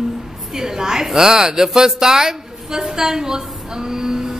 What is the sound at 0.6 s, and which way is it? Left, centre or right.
A woman's voice, centre.